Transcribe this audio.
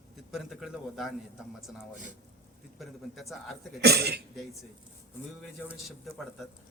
तिथपर्यंत कळलं बुवा, दान आहे, धम्माचं नाव आलं तिथपर्यंत, पण त्याचा अर्थ काय द्यायचंय. पण वेगवेगळे ज्यावेळेस शब्द पडतात.